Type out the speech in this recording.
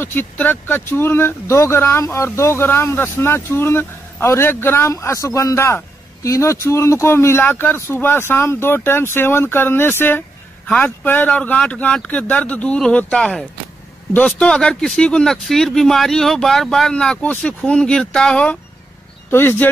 चित्रक का चूर्ण 2 ग्राम और 2 ग्राम रसना चूर्ण और 1 ग्राम अश्वगंधा, तीनों चूर्ण को मिलाकर सुबह शाम 2 टाइम सेवन करने से हाथ पैर और गांठ गांठ के दर्द दूर होता है। दोस्तों, अगर किसी को नक्सीर बीमारी हो, बार बार नाकों से खून गिरता हो, तो इस।